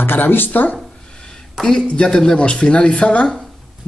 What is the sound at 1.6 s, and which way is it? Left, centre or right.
A man's voice, centre.